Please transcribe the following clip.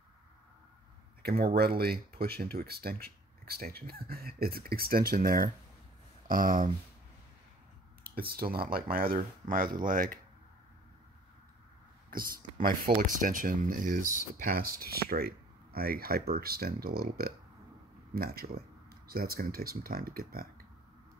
I can more readily push into extension. It's extension there. It's still not like my other leg, because my full extension is past straight. I hyperextend a little bit naturally. So that's going to take some time to get back.